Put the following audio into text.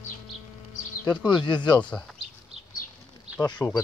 Ты откуда здесь взялся? Пошел-ка.